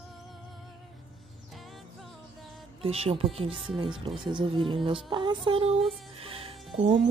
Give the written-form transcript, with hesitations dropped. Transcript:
Deixei um pouquinho de silêncio para vocês ouvirem meus pássaros. Como